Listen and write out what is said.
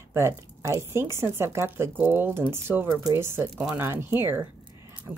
But I think since I've got the gold and silver bracelet going on here, I'm